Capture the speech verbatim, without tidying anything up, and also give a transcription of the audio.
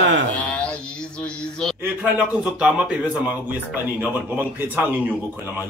Ah, yizo yizo. Eh, crime yakho ngizogama bhebeza makabuye esipanini, yabona, ngoba ngiphethanga inyuko khona manje.